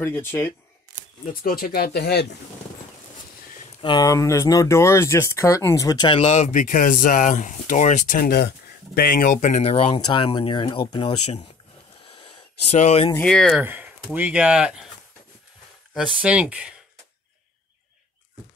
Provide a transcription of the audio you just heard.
Pretty good shape. Let's go check out the head. There's no doors, just curtains, which I love because doors tend to bang open in the wrong time when you're in open ocean. So in here, we got a sink.